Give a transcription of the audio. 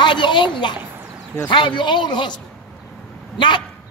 Have your own wife. Have Yes, sir. your own husband. Not